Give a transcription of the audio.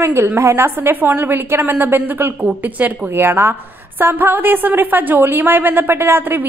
മെഹനാസിന്റെ ഫോണിൽ വിളിക്കണമെന്ന് ബന്ധുക്കൾ കൂട്ടിച്ചേർക്കുകയാണ്. സംഭവ ദിവസം റിഫ ജോലിയുമായി ബന്ധപ്പെട്ട് രാത്രി